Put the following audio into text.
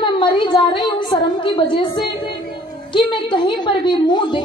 मैं मरी जा रही हूँ शर्म की वजह से कि मैं कहीं पर भी मुंह।